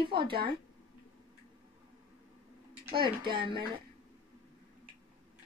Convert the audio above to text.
If I die. Wait a damn minute.